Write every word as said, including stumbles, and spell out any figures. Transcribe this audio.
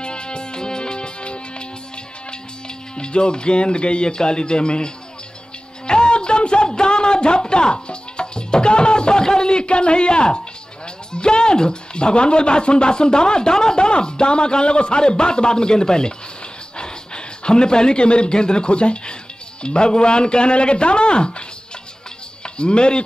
जो गेंद गई है काली दे में, एकदम से दामा झपटा, कमर पकड़ ली कन्हैया, गेंद। भगवान बोल बात सुन बात सुन, दामा दामा दामा दामा कहने लगो सारे बात बाद में गेंद पहले, हमने पहले कि मेरी गेंद न खो जाए। भगवान कहने लगे दामा मेरी।